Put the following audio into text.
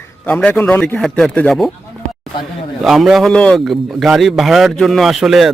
তো আমরা এখন রওনা দিকে হাঁটতে হাঁটতে যাব। তো আমরা হলো গাড়ি ভাড়ার জন্য আসলে।